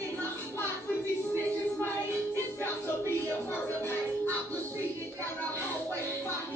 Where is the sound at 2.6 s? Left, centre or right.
Left.